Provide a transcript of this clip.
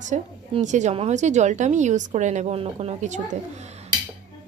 নিচে জমা হয়েছে, জলটা আমি ইউজ করে নেব অন্য কোনো কিছুতে।